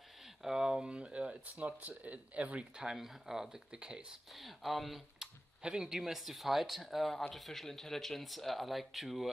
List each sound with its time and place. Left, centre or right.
0.4 s a sound: centre
0.8 s a sound: right
1.4 s speech: right
2.8 s speech: centre
4.4 s speech: centre
5.6 s speech: centre